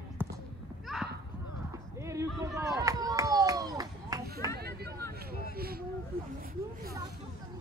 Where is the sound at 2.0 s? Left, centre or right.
Centre.